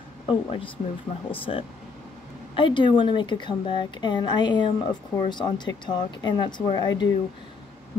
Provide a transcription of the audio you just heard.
Oh, I just moved my whole set. I do want to make a comeback, and I am, of course, on TikTok, and that's where I do